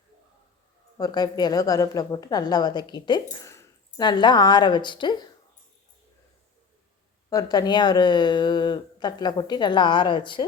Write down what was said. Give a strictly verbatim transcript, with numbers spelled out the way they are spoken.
ஒரு கைப்பிடி அளவு கருவேப்பிலை போட்டு நல்லா வதக்கிட்டு நல்லா ஆற வச்சுட்டு ஒரு தனியாக ஒரு தட்டில் கொட்டி நல்லா ஆற வச்சு.